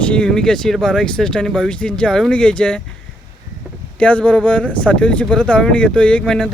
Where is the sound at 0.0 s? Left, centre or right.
Centre.